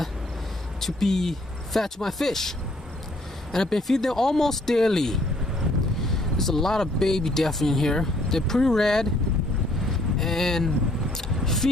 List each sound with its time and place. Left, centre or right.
0.7 s speech: centre
3.5 s speech: centre
9.8 s vehicle: centre